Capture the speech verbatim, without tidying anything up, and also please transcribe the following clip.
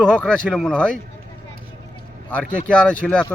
হকরা ছিল মনে হয়, আর কে কে আর ছিল এত।